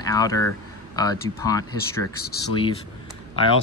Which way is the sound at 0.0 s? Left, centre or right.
Centre.